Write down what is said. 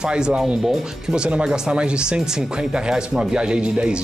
Faz lá um bom que você não vai gastar mais de R$ 150 por uma viagem aí de 10